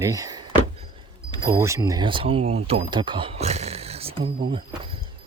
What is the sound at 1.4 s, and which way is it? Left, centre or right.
Speech, centre.